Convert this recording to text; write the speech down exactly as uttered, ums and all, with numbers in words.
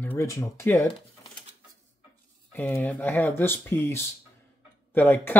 The original kit, and I have this piece that I cut.